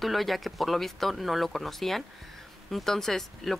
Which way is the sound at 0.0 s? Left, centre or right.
Centre.